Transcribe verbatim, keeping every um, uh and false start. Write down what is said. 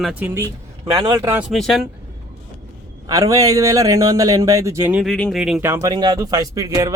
నచ్చింది. Manual transmission, అరవై ఐదు వేల రెండు వందల ఎనభై ఐదు genuine reading, reading tampering కాదు. Five speed gear.